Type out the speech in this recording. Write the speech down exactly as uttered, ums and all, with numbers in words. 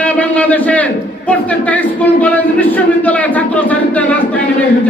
বাংলাদেশের প্রত্যেকটা school, college, বিশ্ববিদ্যালয়ের ছাত্রছাত্রীরা রাস্তায় নেমে এসেছে।